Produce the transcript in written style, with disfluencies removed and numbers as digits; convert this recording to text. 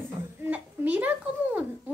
Mira como.